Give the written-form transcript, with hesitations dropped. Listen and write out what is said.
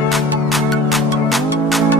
(no speech)